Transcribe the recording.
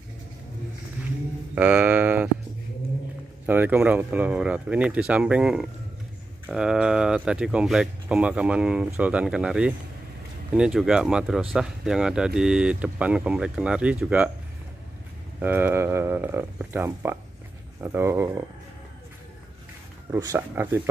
Assalamualaikum warahmatullahi wabarakatuh. Ini di samping tadi komplek pemakaman Sultan Kenari, ini juga madrasah yang ada di depan komplek Kenari juga berdampak atau rusak akibat.